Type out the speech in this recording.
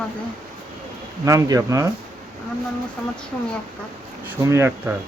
নাম কি আপনার? আমার নাম মোসাম্মদ সুমি আক্তার। সুমি আক্তার।